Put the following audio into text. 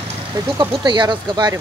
Пойду, как будто я разговариваю.